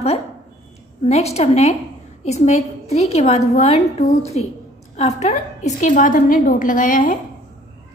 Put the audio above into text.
पर। नेक्स्ट हमने इसमें 3 के बाद 1 2 3 आफ्टर इसके बाद हमने डॉट लगाया है।